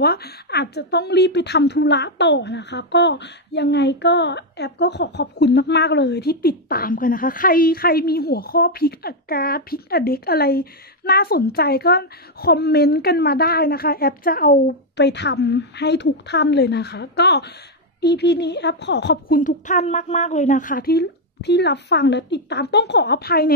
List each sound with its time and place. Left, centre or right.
0.0 s a woman's voice: left